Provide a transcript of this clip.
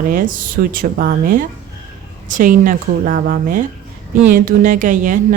တယ်စုချွတ်ပါမယ်။ Chain နှစ်ခုလာပါမယ်။ပြီးရင်သူနဲ့ကပ်ရက်